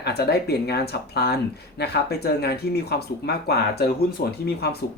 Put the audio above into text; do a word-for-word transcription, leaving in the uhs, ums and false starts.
อาจจะได้เปลี่ยนงานฉับพลันนะครับไปเจองานที่มีความสุขมากกว่า เจอหุ้นส่วนที่มีความสุข